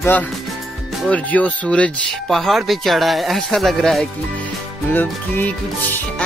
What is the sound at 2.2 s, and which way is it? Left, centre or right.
Speech, centre.